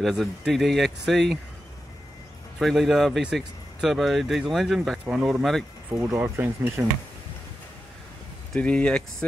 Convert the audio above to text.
It has a DDXC 3-litre V6 turbo diesel engine backed by an automatic four-wheel drive transmission. DDXC